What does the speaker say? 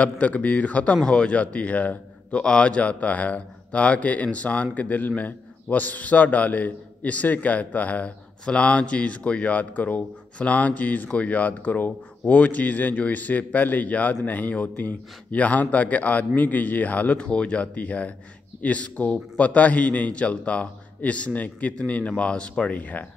जब तकबीर ख़त्म हो जाती है तो आ जाता है ताकि इंसान के दिल में वसवसा डाले। इसे कहता है फ़लाँ चीज़ को याद करो, फ़लाँ चीज़ को याद करो। वो चीज़ें जो इससे पहले याद नहीं होती, यहाँ तक कि आदमी की ये हालत हो जाती है इसको पता ही नहीं चलता इसने कितनी नमाज़ पढ़ी है।